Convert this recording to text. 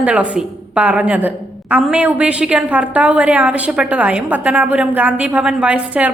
തുളസി പറഞ്ഞത്. അമ്മയെ ഉപേക്ഷിക്കാൻ ഭർത്താവ് വരെ ആവശ്യപ്പെട്ടതായും പത്തനാപുരം ഗാന്ധി ഭവൻ വൈസ്.